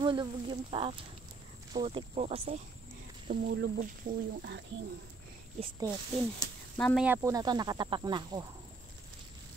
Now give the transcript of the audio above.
Lumulubog yung paa. Putik po kasi. Lumulubog po yung aking stepin. Mamaya po na to, nakatapak na ako.